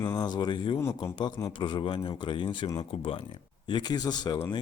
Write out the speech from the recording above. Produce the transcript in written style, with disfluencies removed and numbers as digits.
Назва регіону компактного проживання українців на Кубані, який заселений.